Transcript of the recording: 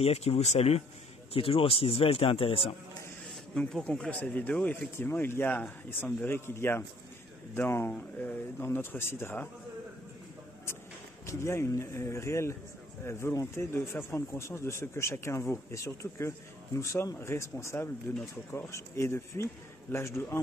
Qui vous salue, qui est toujours aussi svelte et intéressant. Donc pour conclure cette vidéo, effectivement, il semblerait qu'il y a dans notre sidra, qu'il y a une réelle volonté de faire prendre conscience de ce que chacun vaut, et surtout que nous sommes responsables de notre corps, et depuis l'âge de 1